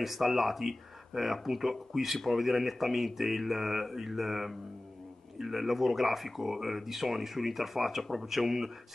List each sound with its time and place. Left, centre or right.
0.0 s speech: centre